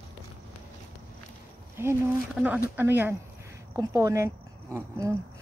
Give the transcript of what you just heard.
Ayan o. Ano yan? Component.